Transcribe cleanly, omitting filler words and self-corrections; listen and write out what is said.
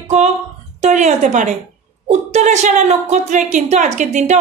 তৈরি হতে পারে। উত্তরাষাঢ়া নক্ষত্রে কিন্তু আজকের দিনটা।